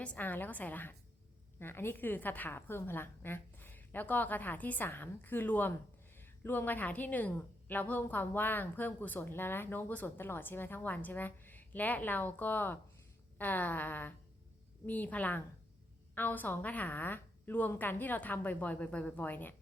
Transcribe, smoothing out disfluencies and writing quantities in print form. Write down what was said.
MSR แล้วก็ใส่รหัส นะอันนี้คือคาถาเพิ่มพลังนะแล้วก็คาถาที่ 3 คือรวมคาถาที่ 1 เราเพิ่มความว่างเพิ่มกุศลแล้วนะโน้มกุศลตลอดใช่ไหมทั้งวันใช่ไหมและเราก็ มีพลัง เอาสองคาถารวมกันที่เราทำบ่อยๆบ่อยๆบ่อยๆเนี่ย